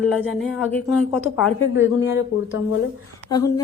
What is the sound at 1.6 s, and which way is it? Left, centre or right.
Speech, left.